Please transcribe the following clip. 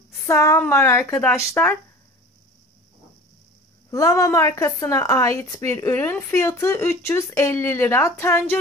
Sağan var arkadaşlar. Lava markasına ait bir ürün. Fiyatı 350 lira. Tencere.